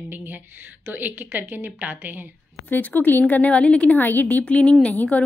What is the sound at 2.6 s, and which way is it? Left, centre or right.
Speech, left.